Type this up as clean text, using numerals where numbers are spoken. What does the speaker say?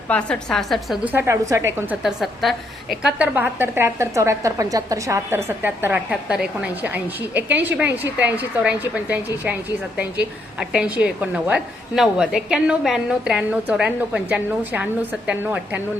65, 66, 67, 68, 69, 70, 71, 72, 73, 74, 75, 76, 77, 78, 79, 80, 81, 82, 83, 84, 85, 86, 87, 88, 89, 90, 91, 92, 93, 94, 95, 96, 97, 98.